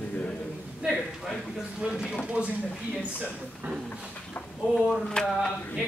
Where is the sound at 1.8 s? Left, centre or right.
Centre.